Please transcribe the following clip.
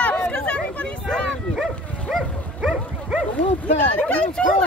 Because everybody's there. The Wolf Pack.